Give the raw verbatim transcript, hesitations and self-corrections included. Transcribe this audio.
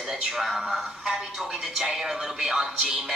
The drama. Happy talking to Jada a little bit on Gmail.